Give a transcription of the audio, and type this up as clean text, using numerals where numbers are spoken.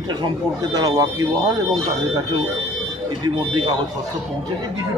এটা সম্পর্কে তারা ওয়াকিবহাল এবং তাদের কাছেও ইতিমধ্যেই কাগজপত্র পৌঁছেছে। কিছু।